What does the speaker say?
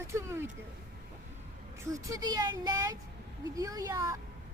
Kötü müydü? Kötü diyenler videoya.